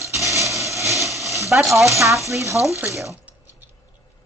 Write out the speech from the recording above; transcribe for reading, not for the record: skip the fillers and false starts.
But all paths lead home for you.